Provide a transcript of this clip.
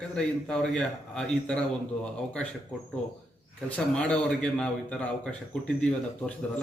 ಯಾಕಂದರೆ ಇಂಥವ್ರಿಗೆ ಈ ಥರ ಒಂದು ಅವಕಾಶ ಕೊಟ್ಟು ಕೆಲಸ ಮಾಡೋರಿಗೆ ನಾವು ಈ ಥರ ಅವಕಾಶ ಕೊಟ್ಟಿದ್ದೀವಿ ಅಂತ ತೋರಿಸಿದ್ರಲ್ಲ.